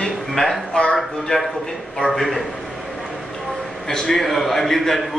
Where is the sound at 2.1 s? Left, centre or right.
Centre.